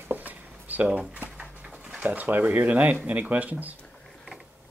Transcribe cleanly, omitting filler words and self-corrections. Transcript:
So that's why we're here tonight. Any questions?